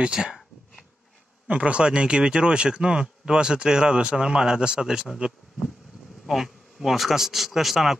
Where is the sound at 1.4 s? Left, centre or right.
Right.